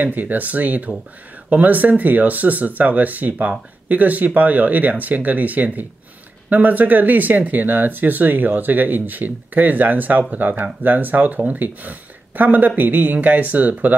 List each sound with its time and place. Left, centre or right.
0.0 s speech: right